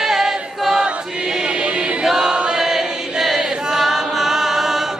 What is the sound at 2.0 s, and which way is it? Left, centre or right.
Choir, centre.